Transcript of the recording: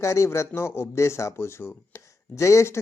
વ્રતનો ઉપદેશ આપું છું. જ્યેષ્ઠ.